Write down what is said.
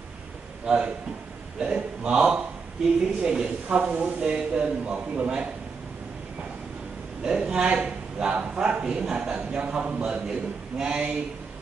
Rồi lợi ích 1, chi phí xây dựng 0 USD trên 1 km. Lợi ích 2 là phát triển hạ tầng giao thông bền vững ngay.